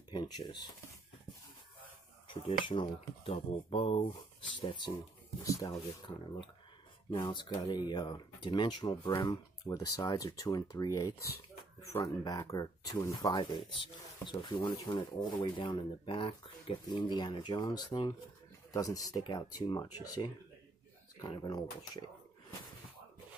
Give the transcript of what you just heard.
Pinches. Traditional double bow, Stetson nostalgic kind of look. Now it's got a dimensional brim where the sides are 2 3/8, the front and back are 2 5/8. So if you want to turn it all the way down in the back, get the Indiana Jones thing, it doesn't stick out too much, you see? It's kind of an oval shape.